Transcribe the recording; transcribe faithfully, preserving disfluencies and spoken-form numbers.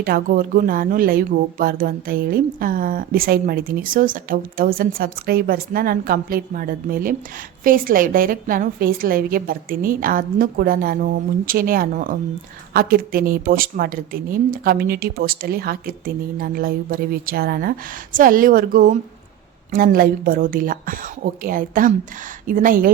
ಆಗೋವರೆಗೂ ನಾನು ಲೈವ್ಗೆ ಹೋಗಬಾರ್ದು ಅಂತ ಹೇಳಿ ಡಿಸೈಡ್ ಮಾಡಿದ್ದೀನಿ. ಸೊ ತೌಸಂಡ್ ಸಬ್ಸ್ಕ್ರೈಬರ್ಸ್ನ ನಾನು ಕಂಪ್ಲೀಟ್ ಮಾಡಿದ್ಮೇಲೆ face live, direct ನಾನು ಫೇಸ್ ಲೈವ್ಗೆ ಬರ್ತೀನಿ. ಅದನ್ನು ಕೂಡ ನಾನು ಮುಂಚೆನೇ ಅನು ಹಾಕಿರ್ತೀನಿ, ಪೋಸ್ಟ್ ಮಾಡಿರ್ತೀನಿ, ಕಮ್ಯುನಿಟಿ ಪೋಸ್ಟಲ್ಲಿ ಹಾಕಿರ್ತೀನಿ ನಾನು ಲೈವ್ ಬರೋ ವಿಚಾರನ. ಸೊ ಅಲ್ಲಿವರೆಗೂ ನಾನು ಲೈವ್ಗೆ ಬರೋದಿಲ್ಲ. ಓಕೆ, ಆಯಿತಾ? ಇದನ್ನು.